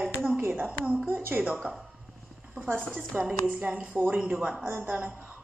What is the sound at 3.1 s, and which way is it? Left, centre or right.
Speech, right.